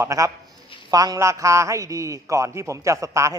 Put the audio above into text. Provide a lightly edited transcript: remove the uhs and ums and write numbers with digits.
นะครับ ฟังราคาให้ดีก่อนที่ผมจะสตาร์ทให้